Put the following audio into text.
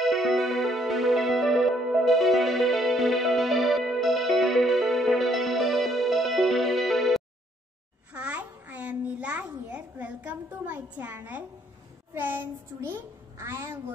Hi, I am Nila here. Welcome to my channel. Friends, today I am